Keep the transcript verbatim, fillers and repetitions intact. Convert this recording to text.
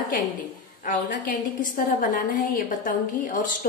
Candy. आंवला candy किस तरह बनाना है ये बताऊंगी और।